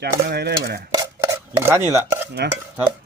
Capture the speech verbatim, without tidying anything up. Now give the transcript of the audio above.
จานมาใส่เลยบ่เนี่ย กินขานี่แหละ นะ ครับ